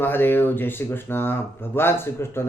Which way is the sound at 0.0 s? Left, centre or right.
Left.